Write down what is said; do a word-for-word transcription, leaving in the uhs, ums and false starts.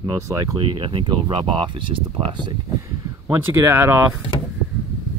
Most likely, I think it'll rub off. It's just the plastic. Once you get that off,